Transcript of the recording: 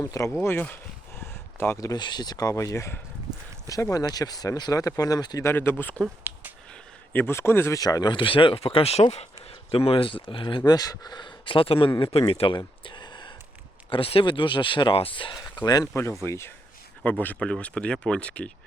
Травою. Так, друзі, що ще цікаво є. Вже наче все. Ну що, давайте повернемось тоді далі до буску. І буску незвичайно. Друзі, я поки йшов, думаю, знаєш, слатами не помітили. Красивий дуже ширас, клен польовий. Ой, боже, польовий, господи, японський.